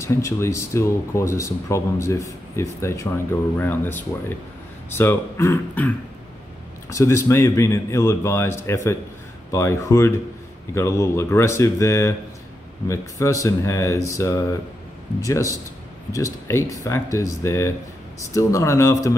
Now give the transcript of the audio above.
Potentially still causes some problems if they try and go around this way. So this may have been an ill-advised effort by Hood. He got a little aggressive there. McPherson has just 8 factors there. Still not enough to